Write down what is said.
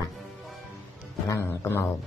Nang kumaug.